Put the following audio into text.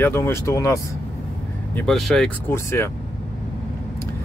Я думаю, что у нас небольшая экскурсия.